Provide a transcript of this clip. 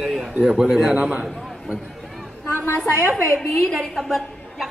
Iya, boleh. Ya, nama. Nama saya Feby dari Tebet,